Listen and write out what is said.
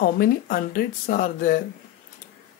How many hundreds are there?